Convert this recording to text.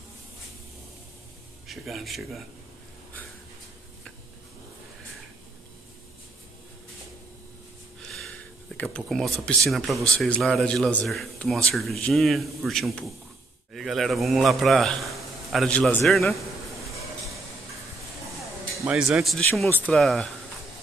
Chegando, chegando. Daqui a pouco eu mostro a piscina pra vocês lá, área de lazer. Tomar uma cervejinha, curtir um pouco. Aí, galera, vamos lá pra área de lazer, né? Mas antes, deixa eu mostrar.